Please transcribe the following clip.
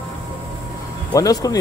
Wanneer ons kon.